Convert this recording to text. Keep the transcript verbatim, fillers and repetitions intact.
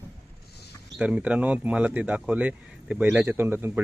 तर मित्रांनो, तुम्हाला ते दाखवले, ते बैलाच्या तोंडातून पडले.